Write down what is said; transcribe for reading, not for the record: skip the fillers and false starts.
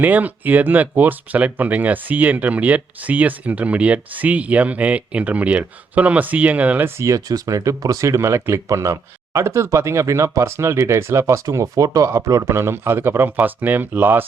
Name என்ன course select பண்ணுறீங்க, CA intermediate, CS intermediate, CMA intermediate. So நம்ம சிஏங்கிறதுனால CA choose பண்ணிவிட்டு ப்ரொசீடு மேலே கிளிக் பண்ணலாம். அடுத்தது பார்த்தீங்க அப்படின்னா பர்சனல் டீடைல்ஸில் ஃபஸ்ட்டு உங்கள் ஃபோட்டோ அப்லோட் பண்ணணும். அதுக்கப்புறம் first name, last